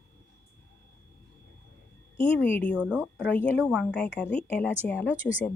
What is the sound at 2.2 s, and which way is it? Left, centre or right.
Speech, centre.